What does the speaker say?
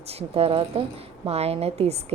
వచ్చిన తర్వాత మా ఆయన.